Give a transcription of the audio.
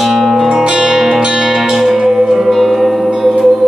(no speech)